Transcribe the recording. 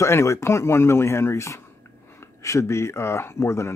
So anyway, 0.1 millihenries should be more than